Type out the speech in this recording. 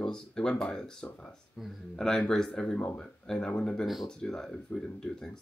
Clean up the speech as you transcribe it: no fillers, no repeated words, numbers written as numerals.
It went by like so fast. And I embraced every moment. And I wouldn't have been able to do that if we didn't do things.